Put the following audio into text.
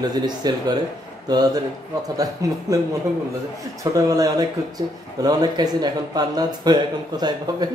জিনিস সেল করে। তো তাদের কথাটা মনে মনে পড়লো যে ছোটবেলায় অনেক খুঁজছে, মানে অনেক খাইছেন, এখন পান না, তো এখন কোথায় পাবেন?